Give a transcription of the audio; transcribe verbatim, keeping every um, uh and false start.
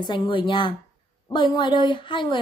Dành người nhà. Bởi ngoài đời, hai người.